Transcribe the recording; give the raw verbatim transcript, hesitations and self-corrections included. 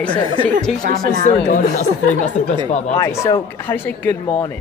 So teach me some Still recording, that's the thing, that's the best part about it. Right, so how do you say good morning?